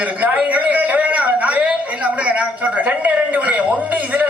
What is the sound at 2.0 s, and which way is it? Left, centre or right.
A man's voice, right.